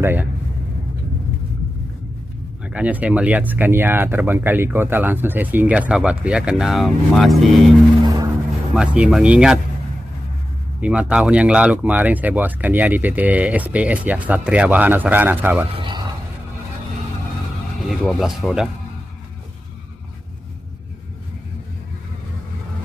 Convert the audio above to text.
Ya. Makanya saya melihat Scania terbengkalai di kota, langsung saya singgah sahabatku ya, karena masih mengingat 5 tahun yang lalu kemarin saya bawa Scania di PT SPS ya, Satria Bahana Sarana sahabat. Ini 12 roda.